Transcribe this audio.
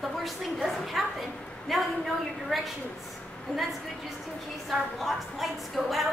The worst thing doesn't happen. Now you know your directions. And that's good just in case our block's lights go out.